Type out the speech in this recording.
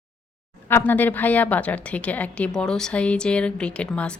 আপনাদের ভাইয়া বাজার থেকে একটি বড় সাইজের ব্রিকেট মাছ।